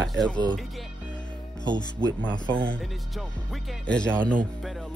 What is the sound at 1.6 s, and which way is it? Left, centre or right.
Speech, centre.